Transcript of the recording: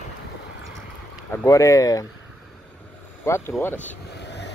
Agora é 4 horas.